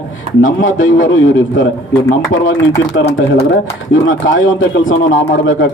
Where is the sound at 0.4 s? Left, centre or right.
Left.